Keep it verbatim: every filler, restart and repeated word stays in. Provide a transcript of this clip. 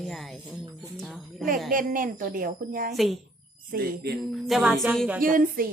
ยายอืมเอา เลขเด่นเน้นตัวเดียวคุณยาย สี่ สี่ เด่น แต่ว่าจะ ยืนสี่